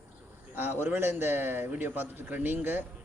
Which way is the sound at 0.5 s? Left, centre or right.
Right.